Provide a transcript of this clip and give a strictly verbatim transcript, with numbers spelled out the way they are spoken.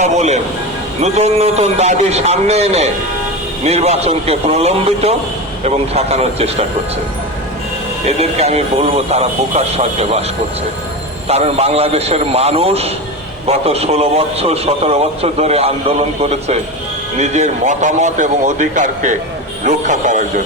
বলে নতুন নতুন দাবি সামনে এনে নির্বাচনকে প্রলম্বিত এবং ঠেকানোর চেষ্টা করছে। এদেরকে আমি বলবো, তারা বোকার স্বর্গে বাস করছে। কারণ বাংলাদেশের মানুষ গত ষোলো বছর, সতেরো বছর ধরে আন্দোলন করেছে নিজের মতামত এবং অধিকারকে রক্ষা করার জন্য।